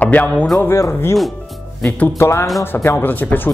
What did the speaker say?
Abbiamo un overview di tutto l'anno, sappiamo cosa ci è piaciuto.